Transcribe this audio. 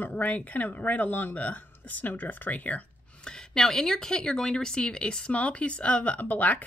Right, kind of right along the snowdrift right here. Now in your kit, you're going to receive a small piece of black